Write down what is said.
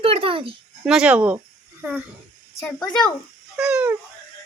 കൊടുത്താൽ മതി. എന്നാ ചാവോ? ആ, ചിലപ്പോ ചാവും.